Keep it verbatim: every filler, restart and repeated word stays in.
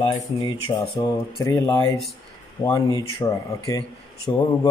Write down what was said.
Live, neutral. So three lives, one neutral. Okay, so what we got.